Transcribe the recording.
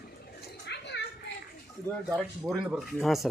ಇದು ಡೈರೆಕ್ಟ್ ಬೋರಿಂದ ಬರ್ತದೆ. ಹಾಂ ಸರ್.